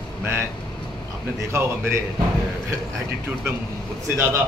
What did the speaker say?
मैं, आपने देखा होगा मेरे एटीट्यूड में मुझसे ज़्यादा।